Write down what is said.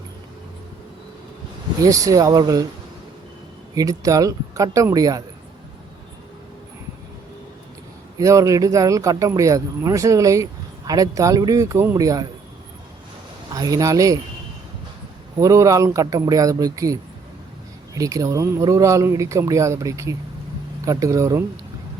இயேசு அவர்கள் இடித்தால் கட்ட முடியாது. இதை அவர்கள் இடித்தார்கள் கட்ட முடியாது. மனுஷர்களை அடைத்தால் விடுவிக்கவும் முடியாது. ஆகினாலே ஒருவராலும் கட்ட முடியாதபடிக்கு இடிக்கிறவரும் ஒருவராலும் இடிக்க முடியாதபடிக்கு கட்டுகிறவரும்.